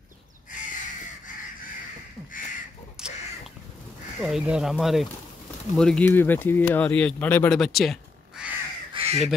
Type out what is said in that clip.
और इधर हमारे मुर्गी भी बैठी हुई है और ये बड़े बड़े बच्चे हैं। ये।